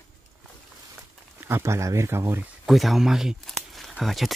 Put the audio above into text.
Ah, pa' la verga, Boris. Cuidado, maje. Agachate.